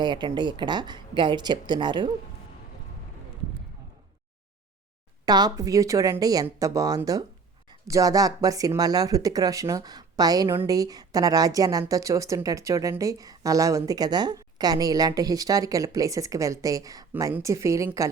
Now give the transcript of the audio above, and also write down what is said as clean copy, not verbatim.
అటండి ఇక్కడ గైడ్ చెప్తున్నారు. Top view చూడండి ఎంత బాగుందో. జోధా అక్బర్ సినిమాలో హృతిక్ రోషన్ పైనుండి తన రాజ్యాన్ని అంతా చూస్తుంటాడు చూడండి, అలా ఉంది కదా. కానీ ఇలాంటి హిస్టారికల్ ప్లేసెస్కి వెళ్తే మంచి ఫీలింగ్.